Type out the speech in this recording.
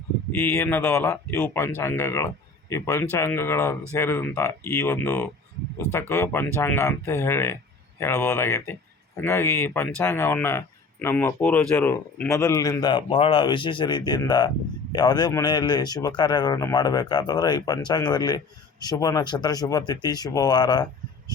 ಈ ಏನದಾವಲ್ಲ ಇವು ಪಂಚಾಂಗಗಳು. ಈ ಪಂಚಾಂಗಗಳ ಸೇರಿದಂಥ ಈ ಒಂದು ಪುಸ್ತಕವೇ ಪಂಚಾಂಗ ಅಂತ ಹೇಳಿ ಹೇಳ್ಬೋದಾಗೈತಿ. ಹಾಗಾಗಿ ಈ ಪಂಚಾಂಗವನ್ನು ನಮ್ಮ ಪೂರ್ವಜರು ಮೊದಲಿನಿಂದ ಬಹಳ ವಿಶೇಷ ರೀತಿಯಿಂದ ಯಾವುದೇ ಮನೆಯಲ್ಲಿ ಶುಭ ಕಾರ್ಯಗಳನ್ನು ಮಾಡಬೇಕಾತಂದ್ರೆ ಈ ಪಂಚಾಂಗದಲ್ಲಿ ಶುಭ ನಕ್ಷತ್ರ, ಶುಭ ತಿಥಿ, ಶುಭ ವಾರ.